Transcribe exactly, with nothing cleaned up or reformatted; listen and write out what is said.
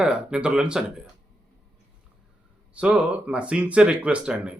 నిద్రలోని చనిపోయారు. సో నా sincere request అండి.